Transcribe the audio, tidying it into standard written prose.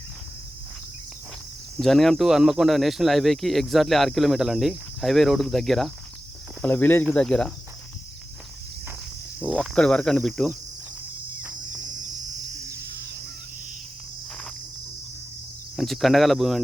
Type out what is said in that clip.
Jangaon to Hanamkonda national హైవేకి exactly 6 కిలోమీటర్లు అండి. హైవే రోడ్డుకు దగ్గర, వాళ్ళ విలేజ్కి దగ్గర, అక్కడి వరకు అండి బిట్టు. మంచి కండగల భూమి అండి.